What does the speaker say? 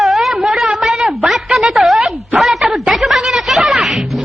એ મોડો અંબાઈને વાત કરને તો એક ધોળે તારું ઢાંચું ભાંગી નાખે.